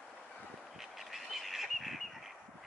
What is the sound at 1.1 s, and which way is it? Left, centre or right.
Bird, centre.